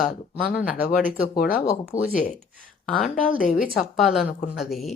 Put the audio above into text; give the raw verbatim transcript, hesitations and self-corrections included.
కాదు, మన నడవడిక కూడా ఒక పూజే. ఆండాళ్ దేవి చెప్పాలనుకున్నది.